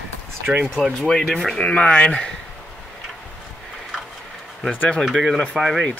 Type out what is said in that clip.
This drain plug's way different than mine. And it's definitely bigger than a 5/8.